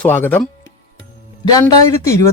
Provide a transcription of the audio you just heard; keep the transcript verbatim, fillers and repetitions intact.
സ്വാഗതം. രണ്ടായിരത്തി ഇരുപത്തി.